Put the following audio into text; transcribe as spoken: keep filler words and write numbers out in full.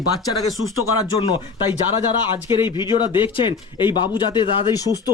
বাচ্চাটাকে সুস্থ করার জন্য। তাই যারা যারা আজকের এই ভিডিওটা দেখছেন, এই বাবু যাতে তাড়াতাড়ি সুস্থ।